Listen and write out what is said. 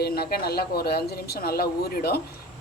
நல்லா ஒரு 5 நிமிஷம் நல்லா ஊறிடும்.